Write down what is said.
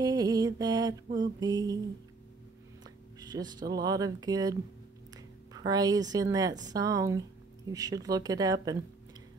That will be. There's just a lot of good praise in that song. You should look it up and